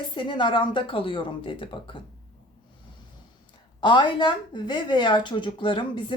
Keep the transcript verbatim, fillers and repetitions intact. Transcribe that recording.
Senin aranda kalıyorum dedi bakın. Ailem ve veya çocuklarım bizim.